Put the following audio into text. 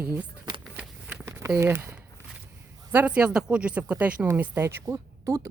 Зараз я знаходжуся в котеджному містечку. Тут